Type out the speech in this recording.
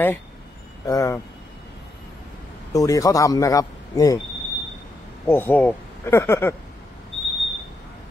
ม ดูดีเขาทำนะครับนี่ โอ้โห